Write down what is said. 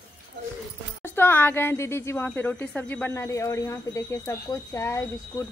दोस्तों आ गए हैं दीदी जी, वहाँ पे रोटी सब्जी बना रही है और यहाँ पे देखिए सबको चाय बिस्कुट।